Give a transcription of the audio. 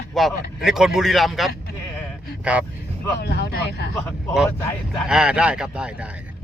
ว่าอันนี้คนบุรีรัมย์ครับ ครับ เว้าลาวได้ค่ะ บอกภาษาอีสาน ได้ครับได้ได้